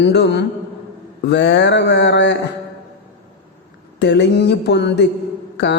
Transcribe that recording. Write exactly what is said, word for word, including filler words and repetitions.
രണ്ടും വേറെ വേറെ തെളിഞ്ഞു പൊന്തി.